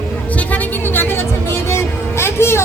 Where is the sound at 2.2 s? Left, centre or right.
Left.